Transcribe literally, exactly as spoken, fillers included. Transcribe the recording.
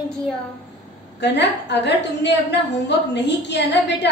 किया। कनक, अगर तुमने अपना होमवर्क नहीं किया ना बेटा।